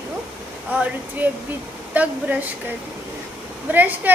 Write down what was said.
और ऋत्वी अभी तक ब्रश कर रही है। ब्रश कर।